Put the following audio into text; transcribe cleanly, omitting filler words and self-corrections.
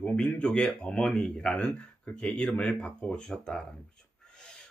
민족의 어머니라는 그렇게 이름을 바꿔주셨다라는 거죠.